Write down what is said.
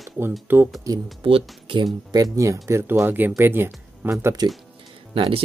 untuk input gamepadnya, virtual gamepadnya. Mantap cuy. Nah, di